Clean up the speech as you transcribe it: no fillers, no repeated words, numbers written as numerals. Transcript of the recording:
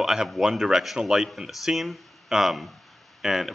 I have one directional light in the scene, and if